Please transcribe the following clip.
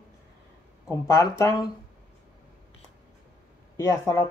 Compartan. Y hasta la